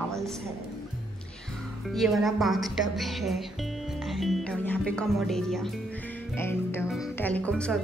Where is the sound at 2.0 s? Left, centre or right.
Centre.